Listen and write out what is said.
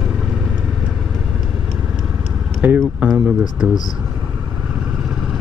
Eu amo gostoso.